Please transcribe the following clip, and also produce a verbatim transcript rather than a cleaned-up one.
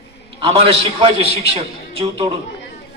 आम्हाला शिकवायचे शिक्षक जीव तोडून.